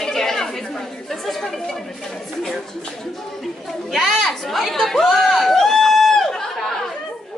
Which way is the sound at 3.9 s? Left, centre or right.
Centre.